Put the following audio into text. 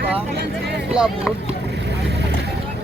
Solapur.